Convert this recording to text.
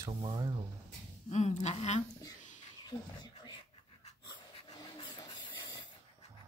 Số mới luôn. Ừ, đã.